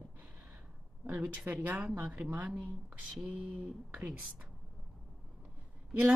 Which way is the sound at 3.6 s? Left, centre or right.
Right.